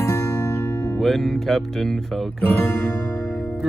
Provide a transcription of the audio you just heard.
When Captain Falcon.